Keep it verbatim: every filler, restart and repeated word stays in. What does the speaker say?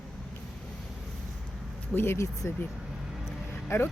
Уявіть собі.